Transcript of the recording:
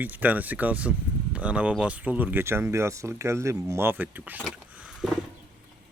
İki tanesi kalsın. Ana baba hasta olur. Geçen bir hastalık geldi, mahvetti kuşları.